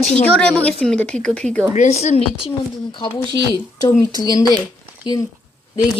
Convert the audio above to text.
비교를 해보겠습니다. 비교. 랜슨 리치먼드는 갑옷이 점이 두 개인데 얘는 네 개.